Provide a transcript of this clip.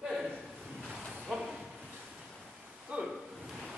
1, 2.